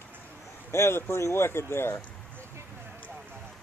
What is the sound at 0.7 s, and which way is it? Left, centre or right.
Speech, left.